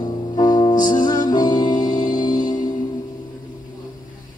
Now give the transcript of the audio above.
ज़मीन।